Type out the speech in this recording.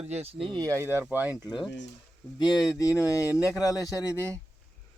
చేసిన ఈ 5-6 పాయింట్లు. దీని ఎన్ని ఎకరాలు వేశారు ఇది?